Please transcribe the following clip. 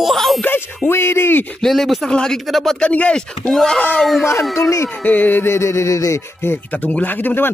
Wow guys, widih, lele besar lagi kita dapatkan nih guys. Wow, mantul nih. Kita tunggu lagi teman-teman.